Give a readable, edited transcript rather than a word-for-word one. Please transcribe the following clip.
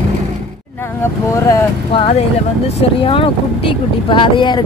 நாங்கள் போகிற பாதையில் வந்து சரியான குட்டி குட்டி பாதையாக.